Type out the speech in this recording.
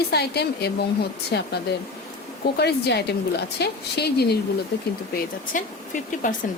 Item এবং হচ্ছে আপনাদের কোকারিস যে আইটেমগুলো আছে সেই জিনিসগুলোতে কিন্তু পেয়ে যাচ্ছেন 50%।